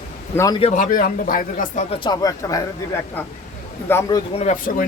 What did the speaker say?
না অনেকে ভাবে আমরা ভাইদের কাছ থেকে হয়তো চাবো একটা, ভাইয়েরা দিবে একটা, কিন্তু আমরা কোনো ব্যবসা করি।